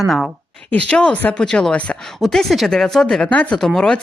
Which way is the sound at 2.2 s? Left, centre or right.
Centre.